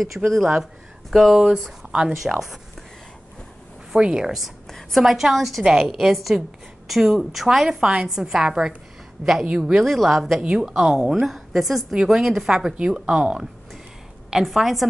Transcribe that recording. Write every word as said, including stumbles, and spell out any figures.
That you really love goes on the shelf for years. So my challenge today is to, to try to find some fabric that you really love, that you own. This is, you're going into fabric you own, and find some.